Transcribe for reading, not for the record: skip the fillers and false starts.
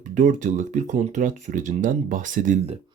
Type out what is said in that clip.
4 yıllık bir kontrat sürecinden bahsedildi.